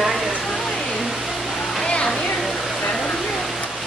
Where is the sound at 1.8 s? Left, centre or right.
Centre.